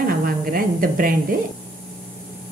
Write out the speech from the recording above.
நான் வாங்குகிறேன் இந்த பிராண்டு.